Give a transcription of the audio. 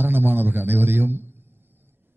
காரணமானவர்கள் அனைவரையும்.